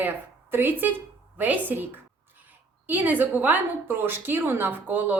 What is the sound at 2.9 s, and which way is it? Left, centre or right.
A woman's voice, right.